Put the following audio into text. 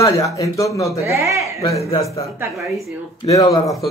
Playa, entonces no te... Pues ya está. Está clarísimo. Le he dado la razón.